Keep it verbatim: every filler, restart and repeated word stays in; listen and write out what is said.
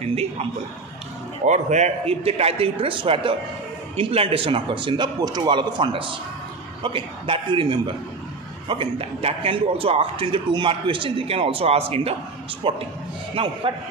In the ampulla, or where if they tie the uterus, where the implantation occurs in the posterior wall of the fundus. Okay, that you remember. Okay, that, that can be also asked in the two mark question. They can also ask in the spotting. Now, what?